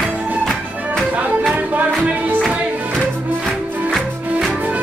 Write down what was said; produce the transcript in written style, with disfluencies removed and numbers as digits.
Staat mijn bar ladies.